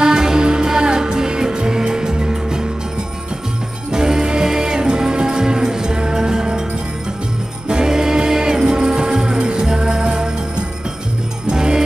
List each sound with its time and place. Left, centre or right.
0.0 s music: centre
3.9 s music: centre
7.6 s music: centre
11.4 s music: centre